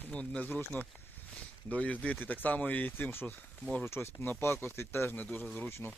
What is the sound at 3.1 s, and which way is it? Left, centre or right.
Speech, left.